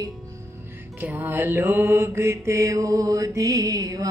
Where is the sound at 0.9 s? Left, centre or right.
Right.